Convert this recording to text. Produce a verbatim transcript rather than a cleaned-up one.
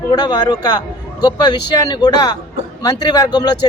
కూడా వారు ఒక గొప్ప విషయాన్ని కూడా మంత్రివర్గంలో.